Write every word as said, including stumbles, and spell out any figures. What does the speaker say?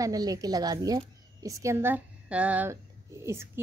मैंने लेके लगा दिया है इसके अंदर। आ, इसकी।